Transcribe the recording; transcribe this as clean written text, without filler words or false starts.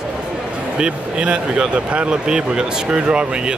Bib in it, we've got the paddler bib, we've got the screwdriver, we can get